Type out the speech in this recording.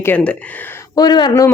ഒരു പറഞ്ഞു.